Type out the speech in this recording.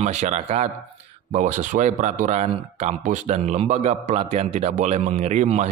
Masyarakat bahwa sesuai peraturan, kampus dan lembaga pelatihan tidak boleh mengirim.